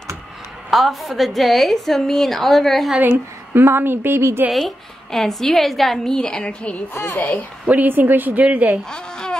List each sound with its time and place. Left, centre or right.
0.7 s a woman's voice: centre
3.0 s a woman's voice: right
4.5 s a woman's voice: centre
6.1 s a woman's voice: centre
6.9 s a child's voice: left
7.2 s a woman's voice: left
7.6 s a woman's voice: right
8.9 s a sound: centre